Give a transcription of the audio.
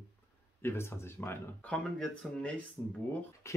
Ihr wisst, was ich meine. Kommen wir zum nächsten Buch.